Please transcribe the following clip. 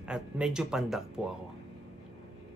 At medyo pandak po ako.